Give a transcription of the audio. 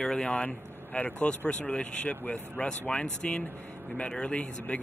Early on, I had a close personal relationship with Russ Weinstein. We met early. He's a big